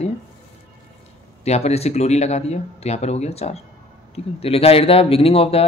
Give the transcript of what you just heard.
तो यहाँ पर जैसे क्लोरीन लगा दिया तो यहाँ पर हो गया 4, ठीक है। तो लिखा है at the beginning of the